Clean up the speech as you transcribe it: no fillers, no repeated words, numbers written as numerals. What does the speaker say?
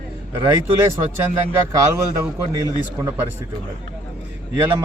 రైతులే స్వచ్ఛందంగా కాలువలు తవ్వుకొని నీళ్లు తీసుకున్న పరిస్థితి ఉన్నది. ఇవాళ.